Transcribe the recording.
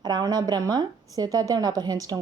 రావణ బ్రహ్మ సీతాదేవిని అపహరించడం.